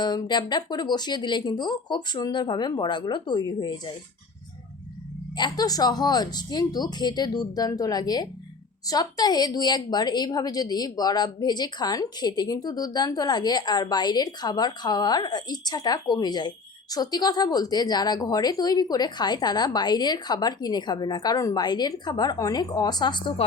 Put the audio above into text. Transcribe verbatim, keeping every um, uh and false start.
ড্যাব ড্যাব করে বসিয়ে দিলে কিন্তু খুব সুন্দরভাবে বড়াগুলো তৈরি হয়ে যায়। এত সহজ, কিন্তু খেতে দুর্দান্ত লাগে। সপ্তাহে দুই একবার এইভাবে যদি বড়া ভেজে খান, খেতে কিন্তু দুর্দান্ত লাগে, আর বাইরের খাবার খাওয়ার ইচ্ছাটা কমে যায়। সত্যি কথা বলতে যারা ঘরে তৈরি করে খায় তারা বাইরের খাবার কিনে খাবে না, কারণ বাইরের খাবার অনেক অস্বাস্থ্যকর।